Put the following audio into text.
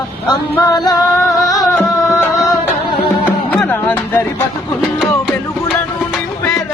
అమ్మలారా, మన అందరి బతుకుల్లో వెలుగులను నింపేరా.